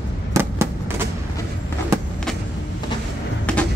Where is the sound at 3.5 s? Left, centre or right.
Centre.